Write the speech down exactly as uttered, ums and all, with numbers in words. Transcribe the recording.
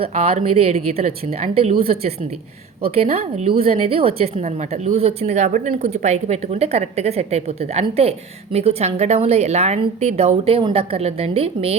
ఆరు మీద ఏడు గీతలు వచ్చింది, అంటే లూజ్ వచ్చేసింది. ఓకేనా? లూజ్ అనేది వచ్చేసింది అనమాట. లూజ్ వచ్చింది కాబట్టి నేను కొంచెం పైకి పెట్టుకుంటే కరెక్ట్గా సెట్ అయిపోతుంది. అంతే, మీకు చంకడౌన్లో ఎలాంటి డౌటే ఉండక్కర్లేదండి. మే.